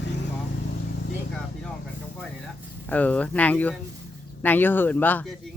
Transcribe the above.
จริงเหรอ จริงกับพี่น้องกันกับข้อยนี่นะ เออ นางอยู่เหินบ่ เจ๊สิง